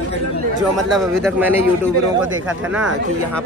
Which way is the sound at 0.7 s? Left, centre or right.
Centre.